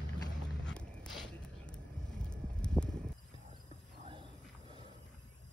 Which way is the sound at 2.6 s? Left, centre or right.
Centre.